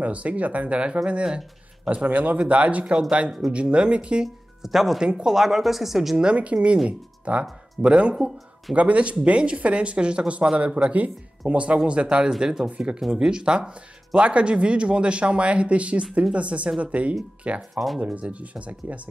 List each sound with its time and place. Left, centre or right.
0.0 s speech: right
2.0 s speech: right; by 3.5 s centre
3.5 s speech: right
4.6 s speech: centre
5.0 s speech: right
5.3 s speech: centre
6.1 s speech: right
10.9 s speech: right
12.3 s speech: centre
17.6 s speech: centre
18.0 s speech: right